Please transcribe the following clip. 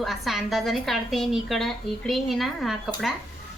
असा अंदाजाने काढते आणि इकडे हे ना हा कपडा.